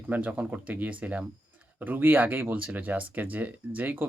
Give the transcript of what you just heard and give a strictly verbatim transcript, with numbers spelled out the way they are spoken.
Treatment যখন করতে গিয়েছিলাম, রুগী আগেই বলছিল যে আজকে যে যেই।